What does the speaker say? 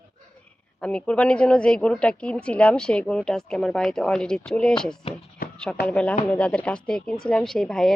আমি কোরবানির জন্য যেই গরুটা কিনছিলাম সেই গরুটা আজকে আমার বাড়িতে অলরেডি চলে এসেছে। সকালবেলা হলো যাদের কাছ থেকে কিনছিলাম সেই ভাইয়ের।